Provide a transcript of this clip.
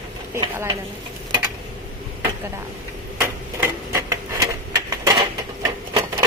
ติดอะไรนะ ติดกระดาษ